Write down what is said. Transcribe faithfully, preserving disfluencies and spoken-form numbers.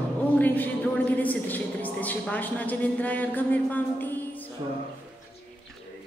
ओम ह्रीं श्री द्रोणगिरि सिद्ध क्षेत्र स्थित श्री पार्श्वनाथ जिनेन्द्राय अर्घम निर्पान्ति।